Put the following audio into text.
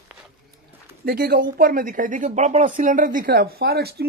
देखिएगा ऊपर में दिखाई, देखिए बड़ा बड़ा सिलेंडर दिख रहा है, फायर।